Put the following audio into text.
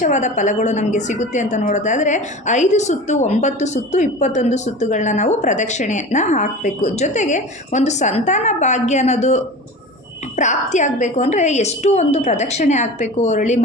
ಫಲಗಳು ನಮಗೆ ಸಿಗುತ್ತೆ ಅಂತ ನೋಡೋದಾದರೆ 5 ಸುತ್ತು, 9 ಸುತ್ತು, 21 ಸುತ್ತುಗಳನ್ನ ನಾವು ಪ್ರದಕ್ಷಿಣೆಯನ್ನು ಹಾಕಬೇಕು. ಜೊತೆಗೆ ಒಂದು ಸಂತಾನ ಭಾಗ್ಯ ಅನ್ನೋದು ಪ್ರಾಪ್ತಿ ಆಗಬೇಕು ಅಂದರೆ ಎಷ್ಟು ಒಂದು ಪ್ರದಕ್ಷಿಣೆ ಹಾಕಬೇಕು ಅರಳಿ.